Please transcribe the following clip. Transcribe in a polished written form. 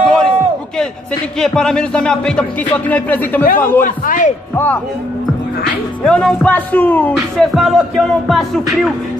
Dores, porque você tem que reparar menos na minha peita, porque isso aqui não representa meus valores. Aí, ó. Eu não passo, você falou que eu não passo frio.